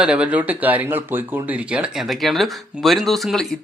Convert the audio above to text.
ലെവലിലോട്ട് കാര്യങ്ങൾ പോയിക്കൊണ്ടിരിക്കുകയാണ്. എന്തൊക്കെയാണെങ്കിലും വരും ദിവസങ്ങൾ.